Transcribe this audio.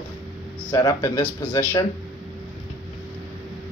Set up in this position.